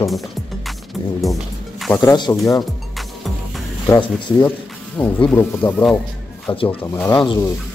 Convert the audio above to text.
Неудобно. Покрасил я красный цвет, ну, выбрал, подобрал, хотел там и оранжевый.